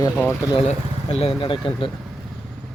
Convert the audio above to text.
ഹോട്ടലുകൾ എല്ലാം ഇതിന്റെ ഇടയ്ക്കുണ്ട്.